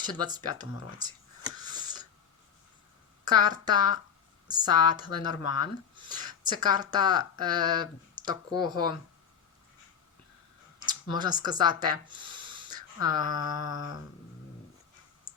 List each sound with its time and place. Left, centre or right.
0.0 s speech: centre
1.6 s a sound: centre
3.2 s speech: centre
10.8 s speech: centre